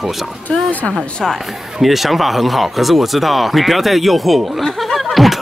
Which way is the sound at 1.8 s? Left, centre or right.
Centre.